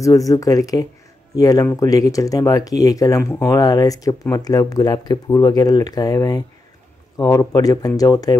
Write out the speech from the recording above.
वज़ू करके ये अलम को लेके चलते हैं। बाकी एक अलम और आ रहा है, इसके ऊपर मतलब गुलाब के फूल वगैरह लटकाए हुए हैं और ऊपर जो पंजा होता है।